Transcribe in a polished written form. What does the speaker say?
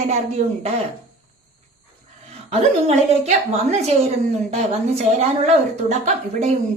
Energy ഉണ്ട്. അത് നിങ്ങളിലേക്ക് വന്നു ചേരുന്നുണ്ട്. വന്നു ചേരാനുള്ള ഒരു തുടക്കം ഇവിടെയുണ്ട്.